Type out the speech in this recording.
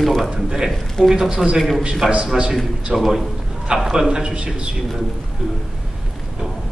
것 같은데 홍기덕 선생님 혹시 말씀하실 저거 답변해 주실 수 있는 그.